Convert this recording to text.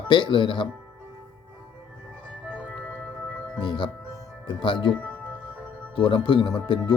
เป๊ะเลยนะครับ นี่ครับเป็นพระยุค ตัวน้ำผึ้งนะมันเป็นยุค